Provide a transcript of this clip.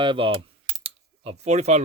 Have a 45.